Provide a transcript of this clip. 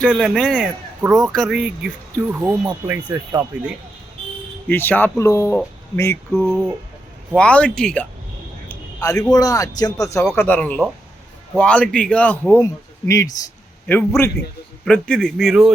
అనే crockery gift home appliances shop ఇది. ఈ షాపులో మీకు క్వాలిటీగా, అది కూడా అత్యంత చౌక ధరల్లో క్వాలిటీగా home needs everything ప్రతిదీ మీరు.